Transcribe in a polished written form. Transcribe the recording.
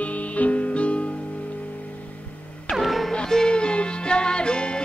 Kanske ostar.